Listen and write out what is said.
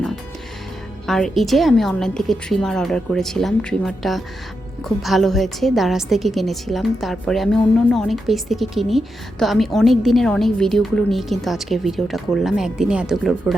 না। আর এই যে আমি অনলাইন থেকে ট্রিমার অর্ডার করেছিলাম, ট্রিমারটা খুব ভালো হয়েছে, দারাজ থেকে কিনেছিলাম। তারপরে আমি অন্য অন্য অনেক পেজ থেকে কিনি। তো আমি অনেক দিনের অনেক ভিডিওগুলো নিয়ে কিন্তু আজকের ভিডিওটা করলাম। একদিনে এতগুলো প্রোডাক্ট।